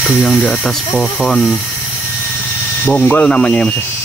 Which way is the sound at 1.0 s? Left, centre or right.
Centre.